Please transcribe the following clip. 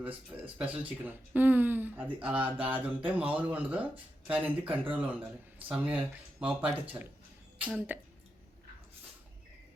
Special chicken. అది అలా అది ఉంటే మామూలుగా ఉండదు, కానీ ఎందుకు కంట్రోల్లో ఉండాలి, సమయం మా పాటించాలి. అంతే.